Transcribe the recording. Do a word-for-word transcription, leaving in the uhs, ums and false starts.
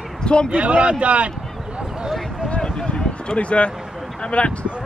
Tom, good yeah, well done, Dan. Johnny's there. And relax.